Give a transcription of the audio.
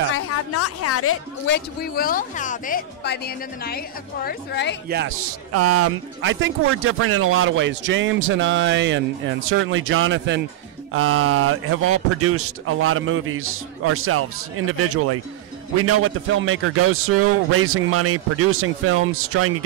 I have not had it, which we will have it by the end of the night, of course, right? Yes. I think we're different in a lot of ways. James and I, and certainly Jonathan, have all produced a lot of movies ourselves, individually. We know what the filmmaker goes through, raising money, producing films, trying to